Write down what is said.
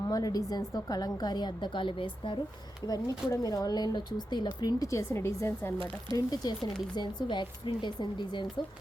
బొమ్మల డిజైన్స్తో కలంకారీ అద్దకాలు వేస్తారు. ఇవన్నీ కూడా మీరు ఆన్లైన్లో చూస్తే ఇలా ప్రింట్ చేసిన డిజైన్స్ అనమాట. ప్రింట్ చేసిన designs, wax print వేసిన డిజైన్స్.